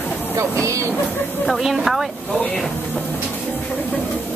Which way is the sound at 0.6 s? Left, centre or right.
Right.